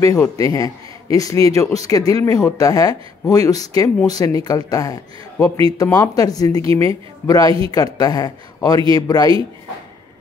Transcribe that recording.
होते हैं। इसलिए जो उसके दिल में होता है वही उसके मुंह से निकलता है। वो अपनी तमाम तर ज़िंदगी में बुराई ही करता है और ये बुराई।